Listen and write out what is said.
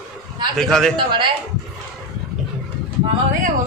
दिखा दे। बड़ा है। मामा पता क्या?